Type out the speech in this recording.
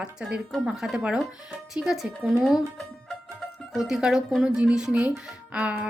বাচ্চাদেরকেও মাখাতে পারো, ঠিক আছে? কোনো ক্ষতিকারক কোনো জিনিস নেই। আর।